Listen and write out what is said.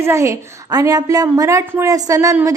आहे आणि आपल्या मराठमोळ्या सणांमध्ये.